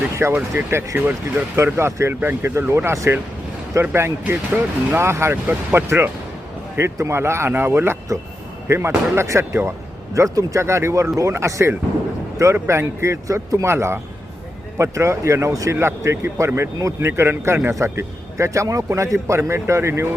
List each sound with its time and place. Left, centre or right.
0.2 s speech: right
0.9 s speech: right
1.5 s speech: right
10.2 s speech: right